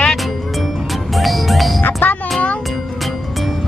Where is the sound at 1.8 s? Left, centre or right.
Left.